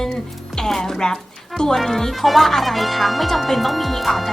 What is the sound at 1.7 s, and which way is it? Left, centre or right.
Speech, centre.